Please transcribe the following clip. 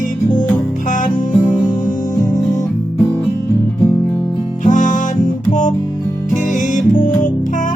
ผูกพัน ผ่านพบ ที่ผูกพั